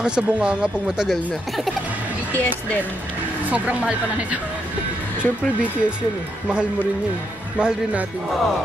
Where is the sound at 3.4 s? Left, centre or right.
Right.